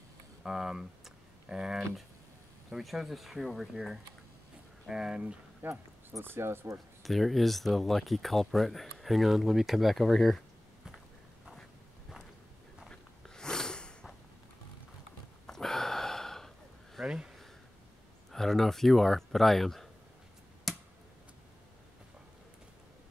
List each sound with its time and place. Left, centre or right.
0.4 s speech: centre
5.6 s speech: right
7.0 s speech: centre
12.8 s a sound: centre
15.4 s gasp: centre
18.3 s speech: centre
20.7 s a sound: centre